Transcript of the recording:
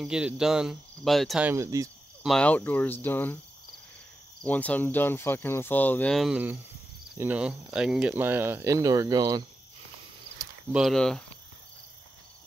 Get it done by the time that my outdoor is done. Once I'm done fucking with all of them, and you know, I can get my indoor going. But.